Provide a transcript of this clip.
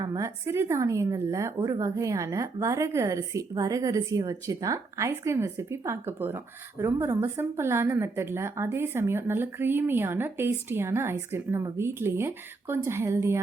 நம்ம சிறுதானியங்களில் ஒரு வகையான வரகு அரிசியை வச்சு தான் ice cream recipe பார்க்க போகிறோம். ரொம்ப ரொம்ப சிம்பிளான மெத்தடில் அதே சமயம் நல்ல க்ரீமியான டேஸ்டியான ஐஸ்கிரீம் நம்ம வீட்லேயே கொஞ்சம் ஹெல்த்தியாக.